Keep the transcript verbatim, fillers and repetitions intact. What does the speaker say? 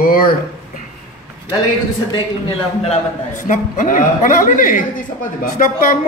Sure. Lalagay ko doon sa deck yung nilaban, nalaban tayo. Snap, ano eh, panalo na eh. Isa pa, di ba? Snap mo.